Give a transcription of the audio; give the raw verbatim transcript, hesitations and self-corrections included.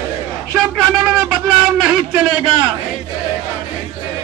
श्रम कानूनों में बदलाव नहीं चलेगा।